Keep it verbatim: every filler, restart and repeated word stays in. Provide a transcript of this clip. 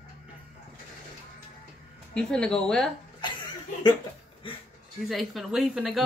You finna go where? He said he finna, where he finna go?